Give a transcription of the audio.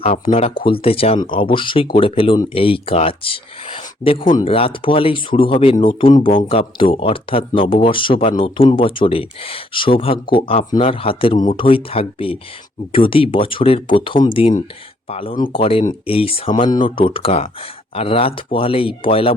আপনারা খুলতে চান, অবশ্যই করে ফেলুন এই কাজ। দেখুন, রাত পোহালেই শুরু হবে নতুন বঙ্গাব্দ, অর্থাৎ নববর্ষ বা নতুন বছরে সৌভাগ্য আপনার হাতের মুঠোয় থাকবে যদি বছরের প্রথম দিন পালন করেন এই সামান্য টোটকা। আর রাত পোহালেই পয়লা।